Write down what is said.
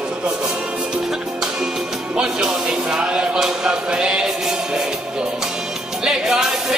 Buongiorno Italia col caffè ristretto, le calze.